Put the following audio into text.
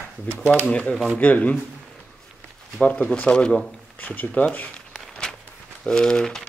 Wykładnię Ewangelii. Warto go całego przeczytać.